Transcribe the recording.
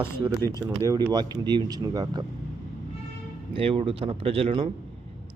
ఆశీర్వదించును. దేవుడి వాక్యం దీవించును గాక. దేవుడు తన ప్రజలను.